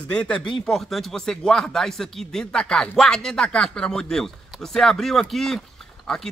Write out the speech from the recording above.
Dentro é bem importante você guardar isso aqui dentro da caixa. Guarde dentro da caixa, pelo amor de Deus. Você abriu aqui, aqui.